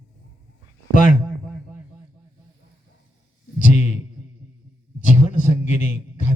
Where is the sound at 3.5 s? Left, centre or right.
Left.